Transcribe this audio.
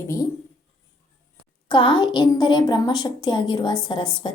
ಕ ಎಂದರೆ ಬ್ರಹ್ಮಶಕ್ತಿಯಾಗಿರುವ ಸರಸ್ವತಿ.